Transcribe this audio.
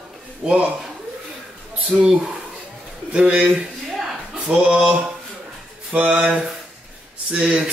1, 2, 3, 4, 5, 6.